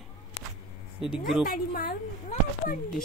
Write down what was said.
Di grup Tadi malam lawan. Di.